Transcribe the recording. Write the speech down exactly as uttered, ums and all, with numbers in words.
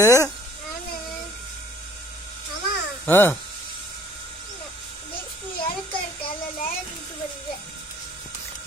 ஆ.